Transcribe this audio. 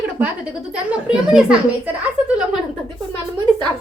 पाहत होते का तू त्यांना प्रेमाने सांगायचं असं तुला म्हणत होते, पण मला मध्येच.